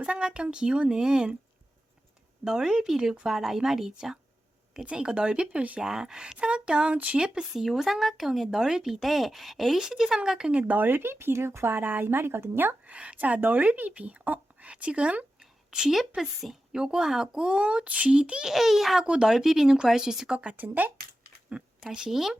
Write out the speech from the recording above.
삼각형 기호는 넓이를 구하라 이 말이죠. 그치? 이거 넓이 표시야. 삼각형 GFC 요 삼각형의 넓이 대 ACD 삼각형의 넓이 B를 구하라 이 말이거든요. 자, 넓이 B. 지금 GFC 요거하고 GDA하고 넓이 B는 구할 수 있을 것 같은데? 다시.